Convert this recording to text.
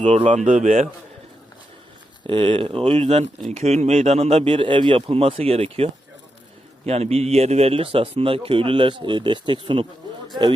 Zorlandığı bir ev. O yüzden köyün meydanında bir ev yapılması gerekiyor. Yani bir yer verilirse aslında köylüler destek sunup ev